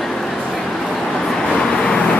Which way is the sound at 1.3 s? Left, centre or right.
Centre.